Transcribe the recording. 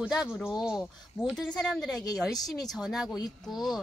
보답으로 모든 사람들에게 열심히 전하고 있고.